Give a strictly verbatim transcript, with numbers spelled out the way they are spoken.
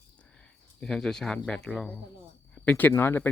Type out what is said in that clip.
ดิฉันจะชาร์จแบตรอ เป็นเขียดน้อยหรือเป็น